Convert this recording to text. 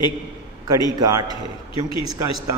एक कड़ी गांठ है, क्योंकि इसका